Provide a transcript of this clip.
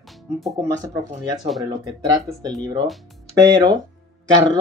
Un poco más a profundidad sobre lo que trata este libro, pero Carlos.